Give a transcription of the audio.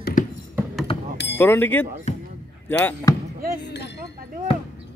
Turun dikit. Ya. Yes, cakep, aduh.